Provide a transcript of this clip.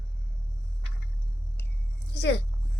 ঠিক আছে।